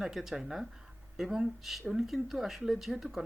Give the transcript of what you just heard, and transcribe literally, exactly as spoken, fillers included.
চাই না। এবং উনি কিন্তু আসলে যেহেতু।